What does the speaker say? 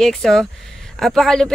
Oh. Apakalupit.